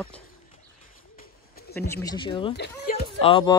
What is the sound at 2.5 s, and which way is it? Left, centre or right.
Speech, left.